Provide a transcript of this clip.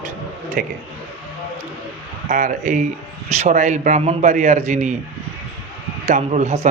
থেকে। আর এই সরাইল ব্রাহ্মণবাড়িয়ার যিনি কামরুল হাসান।